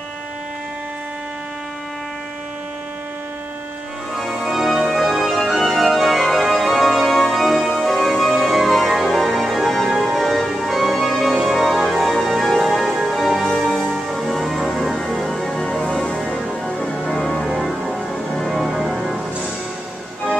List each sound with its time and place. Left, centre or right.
4.1 s organ: centre
10.0 s music: centre
16.7 s music: centre
17.1 s music: centre
17.6 s music: centre
18.1 s music: centre
18.5 s music: centre